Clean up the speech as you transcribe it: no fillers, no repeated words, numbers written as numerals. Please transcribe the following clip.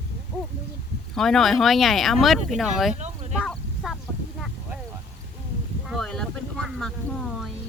หอยหน่อยหอยใหญ่เอาหมดพี่น้องเอ้ย เบ้าซ้ำบักทีนะเออ ข่อยแล้วเป็นคนมักหอย